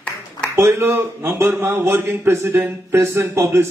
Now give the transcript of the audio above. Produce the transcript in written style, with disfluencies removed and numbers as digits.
पहिलो नम्बरमा working president, press and publicity.